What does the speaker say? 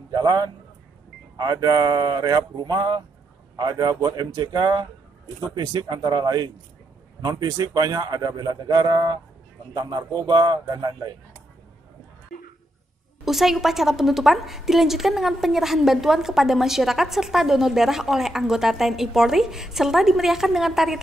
Jalan, ada rehab rumah, ada buat MCK, itu fisik antara lain. Non fisik banyak, ada bela negara, tentang narkoba, dan lain-lain. Usai upacara penutupan, dilanjutkan dengan penyerahan bantuan kepada masyarakat serta donor darah oleh anggota TNI Polri, serta dimeriahkan dengan tari.